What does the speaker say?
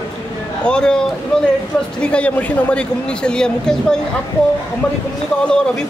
और इन्होंने 8+3 का ये मशीन हमारी कंपनी से लिया। मुकेश भाई, आपको हमारी कंपनी का ऑल ओवर अभी।